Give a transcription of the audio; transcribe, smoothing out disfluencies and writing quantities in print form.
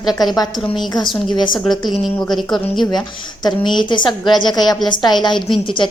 प्रकारे बाथरूमही घासून घेऊया, सगळं क्लिनिंग वगैरे करून घेऊया. तर मी इथे सगळ्या ज्या काही आपल्या स्टाईल आहेत भिंतीच्या.